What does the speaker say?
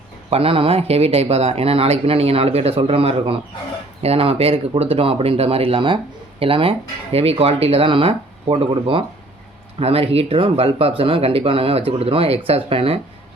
பண்ணால் நம்ம ஹெவி டைப்பாக தான். ஏன்னா நாளைக்கு பின்னா நீங்கள் 4 பேர்கிட்ட சொல்கிற மாதிரி இருக்கணும். ஏன்னா நம்ம பேருக்கு கொடுத்துட்டோம் அப்படின்ற மாதிரி இல்லாமல் எல்லாமே ஹெவி குவாலிட்டியில் தான் நம்ம போட்டு கொடுப்போம். அது மாதிரி ஹீட்டரும் பல்ப் ஆப்ஷனும் கண்டிப்பாக நம்ம வச்சு கொடுத்துருவோம். Exhaust fan.